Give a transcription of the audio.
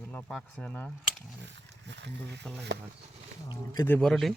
এগুলো পাকছে না, আর সুন্দর লাগে। এদের বড়টি।